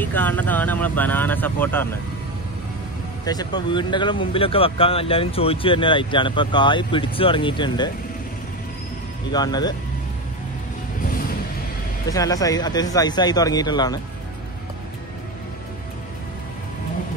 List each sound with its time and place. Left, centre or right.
0.0 s speech: centre
3.3 s speech: centre
9.3 s speech: centre
11.1 s music: left
12.1 s speech: centre